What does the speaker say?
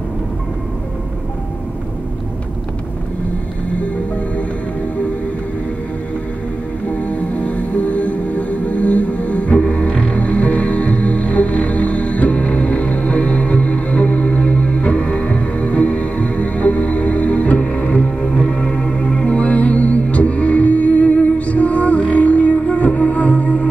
When tears are in your eyes.